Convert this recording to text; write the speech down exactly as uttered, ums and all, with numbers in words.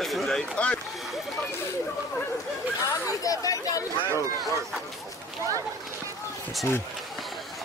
Let's see.